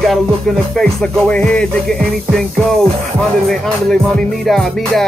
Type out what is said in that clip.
Got a look in her face like go ahead, nigga, anything goes. Andale, andale, mommy, mira, mira.